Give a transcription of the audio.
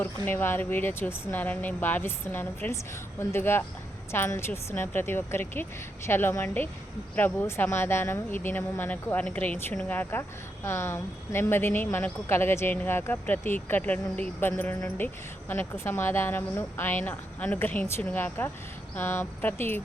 కోరుకునే వారు వీడియో చూస్తున్నారని నేను భావిస్తున్నాను ఫ్రెండ్స్. ముందుగా ఛానల్ చూస్తున్న ప్రతి ఒక్కరికి షలోమ్ అండి. ప్రభు సమాధానం ఈ దినము మనకు అనుగ్రహించునుగాక, నెమ్మదిని మనకు కలగజేయునుగాక. ప్రతి ఇక్కట్ల నుండి, ఇబ్బందుల నుండి మనకు సమాధానమును ఆయన అనుగ్రహించునుగాక. ప్రతి